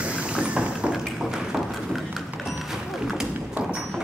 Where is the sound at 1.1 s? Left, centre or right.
Centre.